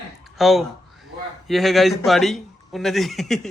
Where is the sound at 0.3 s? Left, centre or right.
Centre.